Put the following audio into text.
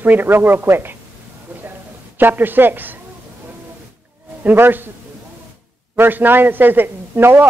Read it real, real quick. Chapter 6. In verse 9 it says that Noah